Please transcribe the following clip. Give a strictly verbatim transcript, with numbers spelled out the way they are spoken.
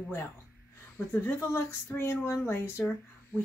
Well. With the Vivilux three in one laser, we